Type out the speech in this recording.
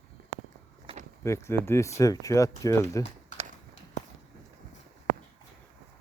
Beklediği sevkiyat geldi.